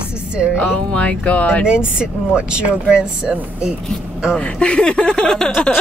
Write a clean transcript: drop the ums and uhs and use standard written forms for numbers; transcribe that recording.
Necessary. Oh my god. And then sit and watch your grandson eat.